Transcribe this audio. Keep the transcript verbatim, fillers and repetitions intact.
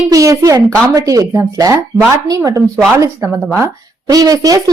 TNPSC and competitive எக்ஸாம்ஸ்ல botany மற்றும் zoology சம்பந்தமா previous இயர்ஸ்ல.